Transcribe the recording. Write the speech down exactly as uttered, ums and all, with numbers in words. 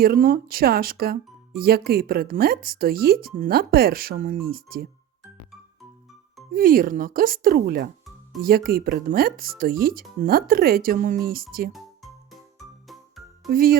Вірно, чашка. Який предмет стоїть на першому місці? Вірно, каструля. Який предмет стоїть на третьому місці? Вірно.